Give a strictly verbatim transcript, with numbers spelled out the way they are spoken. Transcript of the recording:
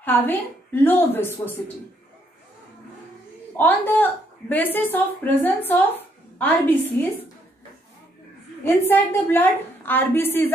having low viscosity. On the basis of presence of R B Cs inside the blood, R B Cs.